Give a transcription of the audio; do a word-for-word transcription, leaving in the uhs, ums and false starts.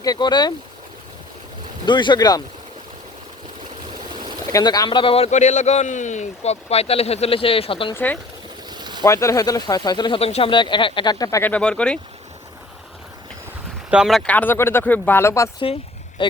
করে দুইশো গ্রাম, কিন্তু আমরা ব্যবহার করি লগন পঁয়তাল্লিশ ছয়চল্লিশ শতাংশে, পঁয়তাল্লিশ ছয়চল্লিশ ছয়চল্লিশ শতাংশে আমরা এক এক একটা প্যাকেট ব্যবহার করি। তো আমরা কার্যকারিতা খুবই ভালো পাচ্ছি। এই।